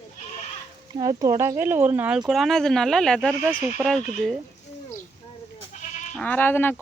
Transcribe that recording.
அது தொடவே இல்லை ஒரு நாள் கூட. ஆனால் அது நல்லா லெதர் தான், சூப்பராக இருக்குது. ஆராதனா.